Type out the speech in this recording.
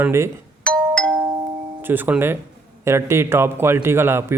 అండి. చూసుకోండి, ఇలాంటి టాప్ క్వాలిటీ గల.